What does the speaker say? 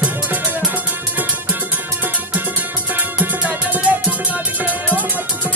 لے چلیا توں کڈھ کے اوہ۔